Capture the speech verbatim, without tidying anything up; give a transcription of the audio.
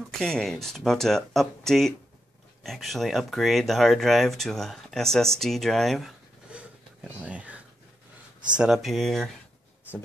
Okay, just about to update, actually upgrade the hard drive to a S S D drive. Got my setup here. It's a